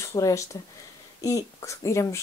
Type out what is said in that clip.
Floresta e iremos.